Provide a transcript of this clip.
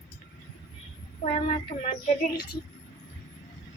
ওই আমার একটা মারতে দিচ্ছি।